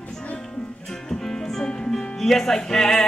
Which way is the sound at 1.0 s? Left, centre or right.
Centre.